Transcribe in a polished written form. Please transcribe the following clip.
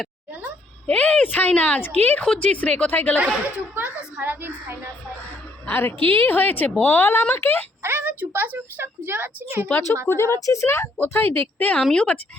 এই সাইনাজ, কি খুঁজছিস রে? কোথায় গেল? কোথায়? চুপ করে তো, সারাদিন সাইনা সাইনা। আরে কি হয়েছে বল আমাকে। আরে আমি চুপা চুপসটা খুঁজে পাচ্ছি না। চুপাচুপ খুঁজে পাচ্ছিস না? কোথায় দেখতে আমিও পাচ্ছি।